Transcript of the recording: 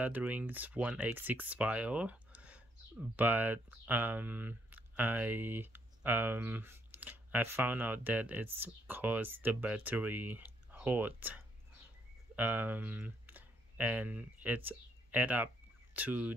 Drinks 186 file, but I found out that it's caused the battery hot, and it's add up to